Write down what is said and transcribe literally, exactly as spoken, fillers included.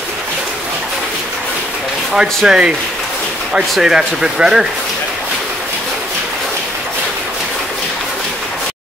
I'd say, I'd say that's a bit better.